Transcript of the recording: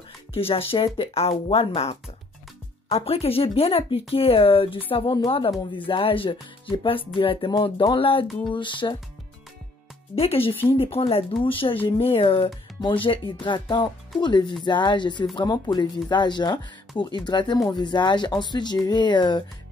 que j'achète à Walmart. Après que j'ai bien appliqué du savon noir dans mon visage, je passe directement dans la douche. Dès que j'ai fini de prendre la douche, je mets mon gel hydratant pour le visage. C'est vraiment pour le visage, hein, pour hydrater mon visage. Ensuite, je vais